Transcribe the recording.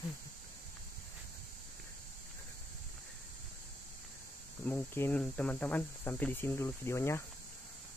Mungkin teman-teman sampai di sini dulu videonya.